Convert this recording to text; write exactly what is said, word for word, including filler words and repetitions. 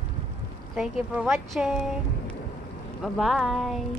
Thank you for watching. Bye-bye.